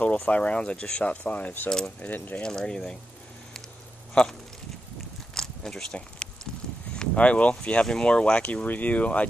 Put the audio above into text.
Total 5 rounds, I just shot 5, so it didn't jam or anything. Huh. Interesting. Alright, well, if you have any more wacky review ideas,